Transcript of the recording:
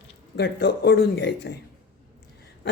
घट्ट ओढून घ्यायचा आहे.